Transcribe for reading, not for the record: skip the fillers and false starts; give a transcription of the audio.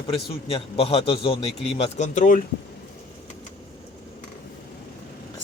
Присутня, багатозонний клімат-контроль.